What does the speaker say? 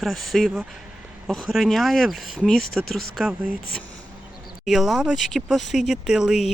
Красиво охороняє місто Трускавець. Є лавочки посидіти, але.